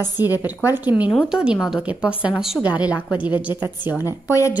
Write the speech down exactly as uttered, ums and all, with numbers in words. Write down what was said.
Appassire per qualche minuto di modo che possano asciugare l'acqua di vegetazione. Poi aggiungere.